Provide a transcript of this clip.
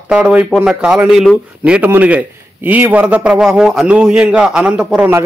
రాప్తాడు వైపు ఉన్న కాలనీలు నీట మునిగాయి. ఈ వరద ప్రవాహం అనూహ్యంగా అనంతపురం నగర.